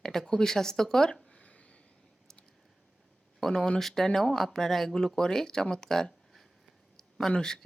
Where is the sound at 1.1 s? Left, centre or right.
Left.